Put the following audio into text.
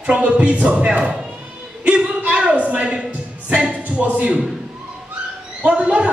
From the pits of hell. Evil arrows might be sent towards you. But the Lord